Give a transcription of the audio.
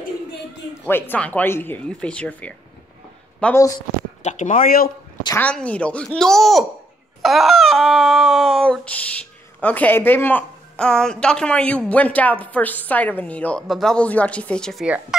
Wait, Sonic, why are you here? You face your fear. Bubbles, Dr. Mario, time needle. No! Ouch! Okay, Baby Dr. Mario, you wimped out the first sight of a needle, but Bubbles, you actually face your fear.